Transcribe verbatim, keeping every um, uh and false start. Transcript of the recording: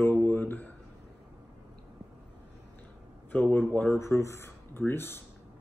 Philwood, Philwood waterproof grease.